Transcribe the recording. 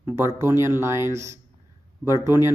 Burtonian lines. Burtonian